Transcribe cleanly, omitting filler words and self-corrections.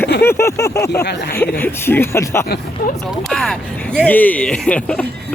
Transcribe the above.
ขี่ข้าทาง ขี่ข้าทาง โสภา เย่